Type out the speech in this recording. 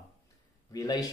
Relation.